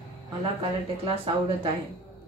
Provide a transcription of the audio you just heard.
मला karate class आवडत आहे.